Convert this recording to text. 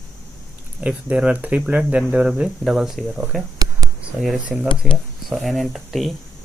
If there were three plates, then there will be double shear. Okay, so here is single shear, so N into T.